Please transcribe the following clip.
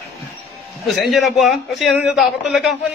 Pasensya na po ha, kasi ano, natakot talaga ako.